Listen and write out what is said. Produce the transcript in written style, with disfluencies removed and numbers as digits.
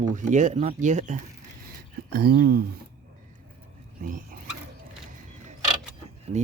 เยอะน็อตเยอะ นี่ อันนี้